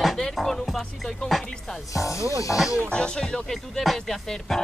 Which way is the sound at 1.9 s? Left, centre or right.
Left.